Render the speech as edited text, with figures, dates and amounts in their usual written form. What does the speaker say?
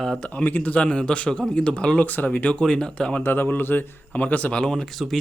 আমি কিন্তু জানেন দর্শক, আমি কিন্তু ভালো লোক ছাড়া ভিডিও করি না। তো আমার দাদা বললো যে আমার কাছে ভালো মানের কিছু বীজ।